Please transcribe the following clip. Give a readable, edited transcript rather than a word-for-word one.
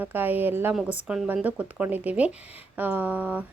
ಕಾಯಿ ಎಲ್ಲ ಮುಗಿಸ್ಕೊಂಡು ಬಂದು ಕುತ್ಕೊಂಡಿದ್ದೀವಿ.